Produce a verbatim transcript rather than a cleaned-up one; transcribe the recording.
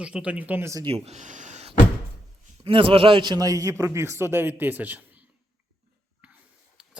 Що тут ніхто не сидів. Незважаючи на її пробіг сто дев'ять тисяч.